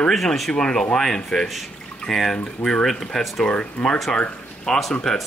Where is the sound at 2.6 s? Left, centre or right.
Left.